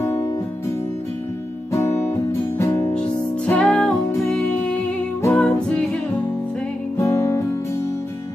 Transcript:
Just tell me, what do you think?